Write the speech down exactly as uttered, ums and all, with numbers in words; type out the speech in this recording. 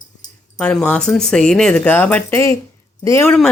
మనం మోసం చేయలేదు కాబట్టి దేవుడు.